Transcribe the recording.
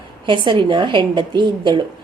ಹೆಸರಿನ ಹೆಂಡತಿ ಇದ್ದಳು.